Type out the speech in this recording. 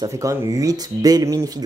Ça fait quand même 8 belles minifigurines.